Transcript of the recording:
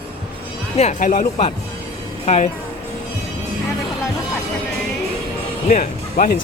เนี่ยใครร้อยลูกปัด ใคร แม่เป็นคนลอยลูกปัดใช่ไหม เนี่ยว่าเห็น